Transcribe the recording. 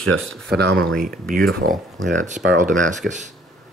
Just phenomenally beautiful. Look at that spiral Damascus.